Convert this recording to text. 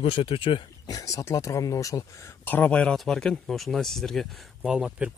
Көрсөтүүчү сатыла турган мына ошол кара байыр аты бар экен, ошондон сиздерге маалымат берип.